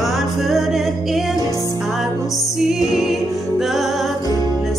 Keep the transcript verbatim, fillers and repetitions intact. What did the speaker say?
Confident in this, I will see the goodness.